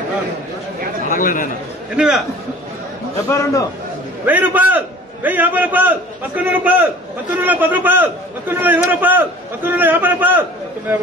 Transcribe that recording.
ఎన్నివా? 72. 1000 రూపాయలు, 1050 రూపాయలు, 11 రూపాయలు, 1110 రూపాయలు, 1120 రూపాయలు, 1150 రూపాయలు.